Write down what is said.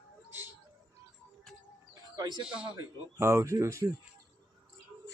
कैसे कहा है हो? हाँ, उसे।